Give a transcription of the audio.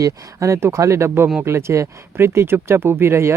અને તું ખાલી ડબ્બો મોકલે છે. પ્રીતિ ચૂપચાપ ઊભી રહી.